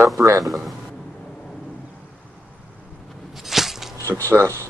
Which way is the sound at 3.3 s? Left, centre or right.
Centre.